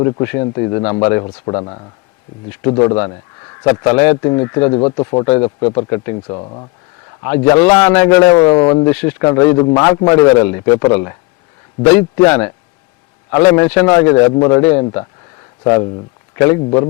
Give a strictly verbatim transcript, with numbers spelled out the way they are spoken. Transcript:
ಇವ್ರಿಗೆ ಖುಷಿ ಅಂತ ಇದು ನಂಬರೇ ಹೊರಿಸ್ಬಿಡೋಣ, ಇಷ್ಟು ದೊಡ್ಡದಾನೆ ಸರ್. ತಲೆ ಎತ್ತಿ ಹಿಂಗೆ ನಿಂತಿರೋದು ಇವತ್ತು ಫೋಟೋ ಇದೆ, ಪೇಪರ್ ಕಟ್ಟಿಂಗ್ಸು. ಆ ಎಲ್ಲ ಆನೆಗಳೇ ಒಂದಿಷ್ಟು ಕಂಡ್ರೆ ಇದಕ್ಕೆ ಮಾರ್ಕ್ ಮಾಡಿದ್ದಾರೆ ಅಲ್ಲಿ ಪೇಪರಲ್ಲೇ, ದೈತ್ಯ ಆನೆ ಅಲ್ಲೇ ಮೆನ್ಷನ್ ಆಗಿದೆ ಹದಿಮೂರು ಅಡಿ ಅಂತ ಸರ್. ಕೆಳಗೆ ಬರ್.